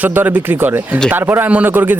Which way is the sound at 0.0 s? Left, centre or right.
Right.